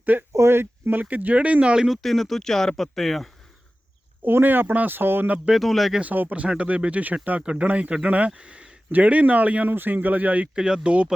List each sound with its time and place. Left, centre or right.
0.0 s speech: right
0.3 s speech: right
1.0 s speech: right
2.0 s speech: centre
4.2 s speech: right
5.5 s speech: centre
6.0 s speech: right
9.7 s speech: right
10.5 s speech: centre